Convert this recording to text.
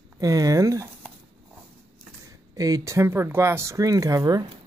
And a tempered glass screen cover.